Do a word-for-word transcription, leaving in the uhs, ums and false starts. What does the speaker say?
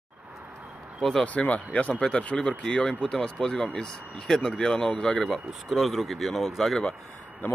Pozdrav svima, ja sam Petar Čulibrk i ovim putem vas pozivam iz jednog dijela Novog Zagreba u skroz drugi dio Novog Zagreba. Na